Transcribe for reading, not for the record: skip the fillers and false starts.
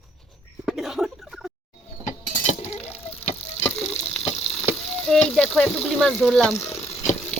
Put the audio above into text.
এই দেখো এতগুলি মাছ ধরলাম।